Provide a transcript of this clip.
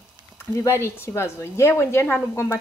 Biba ari ikibazo. Yewe, ngewe nta nubwo mba.